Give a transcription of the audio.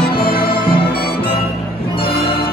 (no speech)